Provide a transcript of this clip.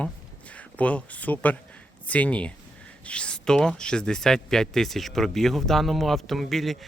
По супер ціні. 165 тисяч пробігу в даному автомобілі.